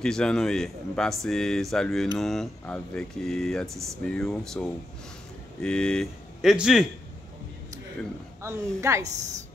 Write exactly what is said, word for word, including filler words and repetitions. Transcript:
Ki jan nou ye? M pase salye nou avèk atis Miyou. So, e Edji! Um, guys.